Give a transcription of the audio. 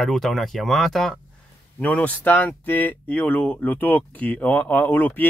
Caduta una chiamata, nonostante io lo tocchi o lo pieghi.